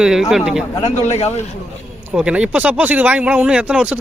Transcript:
விற்க வந்துட்டீங்க. கடன் தொல்லைக்காக கொடுக்குறோம். ஓகேண்ணா. இப்போ சப்போஸ் இது வாங்கி போனால் இன்னும் எத்தனை வருஷத்துக்கு?